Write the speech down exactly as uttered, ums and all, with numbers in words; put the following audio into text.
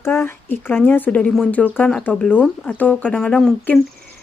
Apakah iklannya sudah dimunculkan atau belum, atau kadang-kadang mungkin.